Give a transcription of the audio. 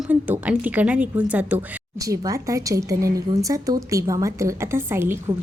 म्हणतो आणि तिकडनं निघून जातो. जेव्हा आता चैतन्य निघून जातो तेव्हा मात्र आता सायली खूप.